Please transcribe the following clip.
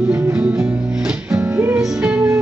He said.